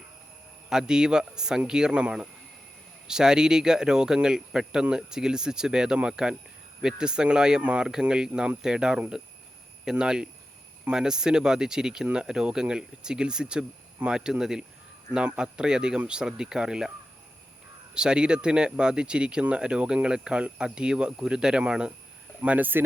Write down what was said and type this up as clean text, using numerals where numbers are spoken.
അതീവ സങ്കീർണമാണ്. ശാരീരിക രോഗങ്ങൾ പെട്ടെന്ന് ചികിത്സിച്ച് ഭേദമാക്കാൻ വ്യത്യസ്തങ്ങളായ മാർഗങ്ങൾ നാം തേടാറുണ്ട്. എന്നാൽ മനസ്സിന് ബാധിച്ചിരിക്കുന്ന രോഗങ്ങൾ ചികിത്സിച്ച് മാറ്റുന്നതിൽ നാം അത്രയധികം ശ്രദ്ധിക്കാറില്ല. ശരീരത്തിനെ ബാധിച്ചിരിക്കുന്ന രോഗങ്ങളെക്കാൾ അതീവ ഗുരുതരമാണ് മനസ്സിനെ.